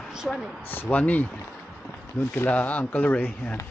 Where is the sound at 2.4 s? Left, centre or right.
Left.